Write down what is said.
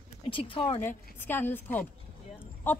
An tigh tábhairne, Scannell's Pub. Up.